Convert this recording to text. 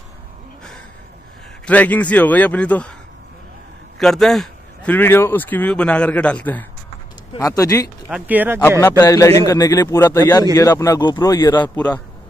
Trekking सी हो गई अपनी तो। करते हैं फिर वीडियो उसकी भी बना करके डालते हैं। हाँ तो जी अपना पैराग्लाइडिंग करने के लिए पूरा तैयार। ये रहा अपना गोप्रो, ये रहा पूरा।